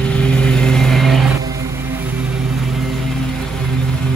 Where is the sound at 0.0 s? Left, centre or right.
Centre.